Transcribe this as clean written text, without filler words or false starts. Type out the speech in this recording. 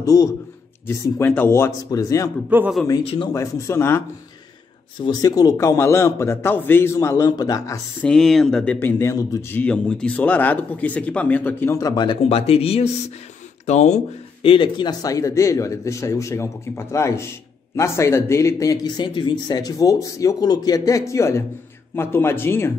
De 50 watts, por exemplo, provavelmente não vai funcionar. Se você colocar uma lâmpada, talvez uma lâmpada acenda, dependendo do dia, muito ensolarado, porque esse equipamento aqui não trabalha com baterias. Então, ele aqui na saída dele, olha, deixa eu chegar um pouquinho para trás. Na saída dele tem aqui 127 volts e eu coloquei até aqui, olha, uma tomadinha.